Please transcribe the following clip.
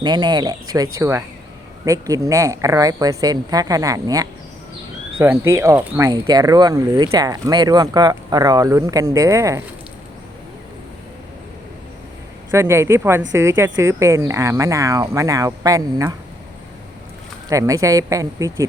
แน่ๆแหละ ชัวร์ๆได้กินแน่100%ถ้าขนาดเนี้ย ส่วนที่ออกใหม่จะร่วงหรือจะไม่ร่วงก็รอลุ้นกันเด้อ ส่วนใหญ่ที่พรซื้อจะซื้อเป็นมะนาวแป้นเนาะ แต่ไม่ใช่แป้นพิจิตร